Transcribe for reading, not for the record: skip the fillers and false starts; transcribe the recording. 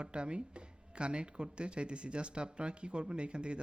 আমি কানেক্ট করতে চাইতেছি। জাস্ট আপনারা কি করবেন, এখান থেকে।